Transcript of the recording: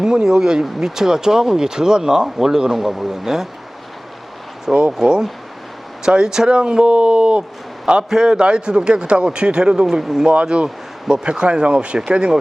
뒷문이 여기가 밑에가 조금 이게 들어갔나? 원래 그런가 모르겠네. 조금. 자, 이 차량 뭐 앞에 라이트도 깨끗하고 뒤 대로등도 뭐 아주 뭐 백화 현상 없이 깨진 거.